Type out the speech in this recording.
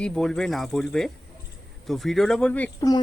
কি বলবে না বলবে, তো ভিডিওটা বলবে একটু।